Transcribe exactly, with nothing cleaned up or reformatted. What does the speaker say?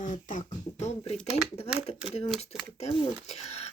Так, добрий день. Давайте подивимось таку тему.